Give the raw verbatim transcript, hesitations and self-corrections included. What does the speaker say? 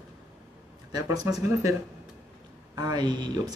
Até a próxima segunda-feira. Ah, e